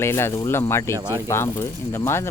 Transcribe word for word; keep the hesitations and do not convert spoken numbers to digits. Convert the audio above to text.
அது உள்ளே மாட்டிக்கிச்சு பாம்பு. இந்த மாதிரி.